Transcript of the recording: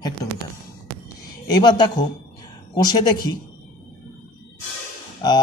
Hectometre. এইবার দেখো কোষে দেখি।